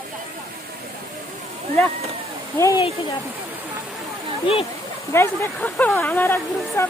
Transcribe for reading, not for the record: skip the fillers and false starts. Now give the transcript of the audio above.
ल यही छ ये गाइस देखो हमारा ग्रुप सब।